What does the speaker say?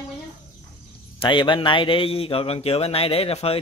Tại vì bên này đi rồi còn chừa bên này để ra phơi.